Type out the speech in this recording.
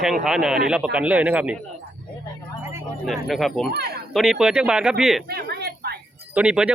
ข้งขาหน้านี่รับประกันเลยนะครับนี่ เนี่ยนะครับผม ตัวนี้เปิดจักบาทครับพี่ ตัวนี้เปิด